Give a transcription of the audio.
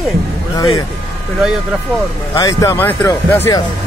Está bien. Pero hay otra forma. Ahí está, maestro. Gracias.